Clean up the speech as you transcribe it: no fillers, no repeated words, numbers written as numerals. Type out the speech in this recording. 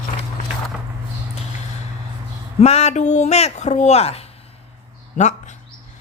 มาดูแม่ครัว เนาะ